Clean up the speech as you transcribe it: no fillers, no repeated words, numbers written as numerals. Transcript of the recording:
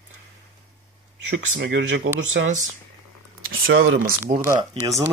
Şu kısmı görecek olursanız serverımız burada yazılı.